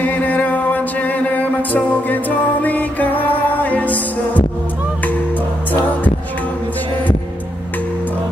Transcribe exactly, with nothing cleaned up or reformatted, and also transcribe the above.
내려앉은 음악 속에도 네가 있어. 어떡하죠 이제.